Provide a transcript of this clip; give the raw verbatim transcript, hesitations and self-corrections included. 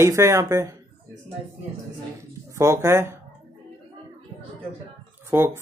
Knife है यहाँ पे, फोक है, फोक।